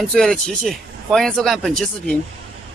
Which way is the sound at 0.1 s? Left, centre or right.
Centre.